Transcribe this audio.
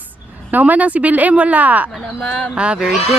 Nauman ang si Bill M wala. Mana, ma'am. Ah, very good.